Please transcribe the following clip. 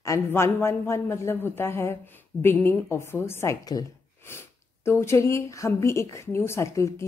And 111 मतलब होता है beginning of a cycle. तो चलिए हम भी एक न्यू साइकिल की।